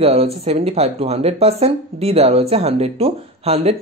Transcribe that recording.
দেওয়া রয়েছে 75 to 100%, D দেওয়া রয়েছে 100 to 100।